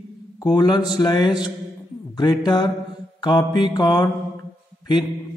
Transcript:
:/greater copy con फिर।